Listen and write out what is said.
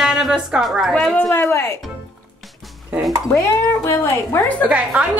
None of us got right. Wait. Okay. Where? Wait. Where's the... Okay, I'm